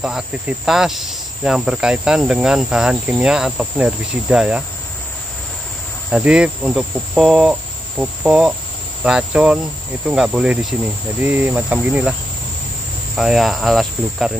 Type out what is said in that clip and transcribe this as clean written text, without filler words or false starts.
Atau aktivitas yang berkaitan dengan bahan kimia ataupun herbisida ya. Jadi untuk pupuk, racun itu nggak boleh di sini. Jadi macam gini lah, kayak alas belukar.